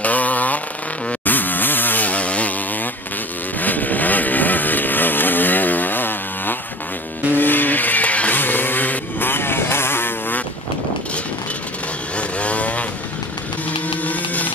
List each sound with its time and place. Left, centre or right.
0.0 s vehicle: left
1.2 s chainsaw: left
3.5 s vehicle: left
8.4 s vehicle: left
12.2 s vehicle: left
13.7 s printer: left